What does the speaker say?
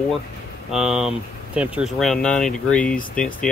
Temperatures around 90 degrees, density